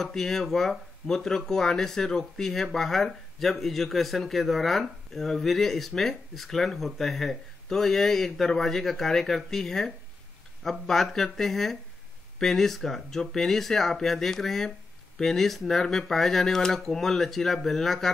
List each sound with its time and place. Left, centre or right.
0.0 s speech: centre